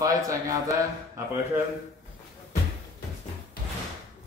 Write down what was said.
Fête, 50 ans. À la prochaine.